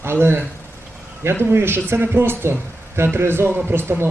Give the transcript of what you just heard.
Але я думаю, що це не просто театралізована